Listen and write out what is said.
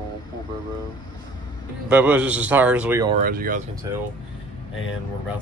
Poor Bobo. Bobo's just as tired as we are, as you guys can tell. And we're about